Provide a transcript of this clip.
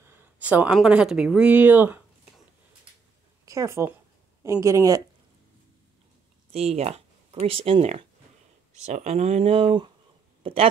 So I'm going to have to be real careful in getting the grease in there. So, and I know, but